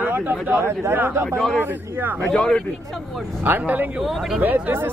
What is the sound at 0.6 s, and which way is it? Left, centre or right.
Speech, right.